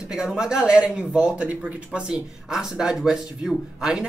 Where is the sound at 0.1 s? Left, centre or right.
Centre.